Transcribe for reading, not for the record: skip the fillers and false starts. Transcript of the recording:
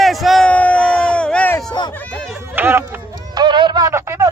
Eso, eso. Pero hermanos, primero.